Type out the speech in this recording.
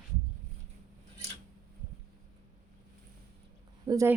যাই।